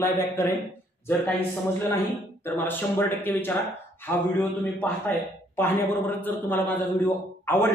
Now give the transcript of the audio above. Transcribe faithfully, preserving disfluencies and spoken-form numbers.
Back करेन. जर काही समजलं नाही तर मला शंभर टक्के विचारा. हा व्हिडिओ तुम्ही पाहताय, पाहण्याबरोबरच जर तुम्हाला माझा व्हिडिओ आवडला.